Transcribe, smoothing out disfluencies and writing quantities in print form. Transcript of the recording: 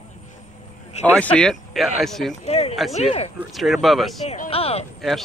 Oh, I see it. Yeah, I see it. I see it. Straight above us. Oh.